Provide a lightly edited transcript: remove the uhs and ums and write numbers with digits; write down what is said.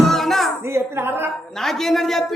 అన్నా. నీ చెప్పినారా? నాకేందని చెప్పి.